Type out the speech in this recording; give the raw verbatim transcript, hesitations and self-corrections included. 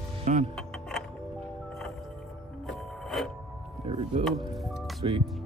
On. There we go. Sweet.